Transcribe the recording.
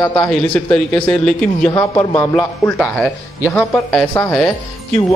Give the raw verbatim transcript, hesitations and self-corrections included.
जाता है इलिसिट तरीके से। लेकिन यहाँ पर मामला उल्टा है। यहाँ पर ऐसा है कि।